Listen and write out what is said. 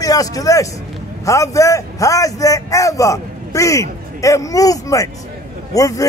Me ask you this. Has there ever been a movement within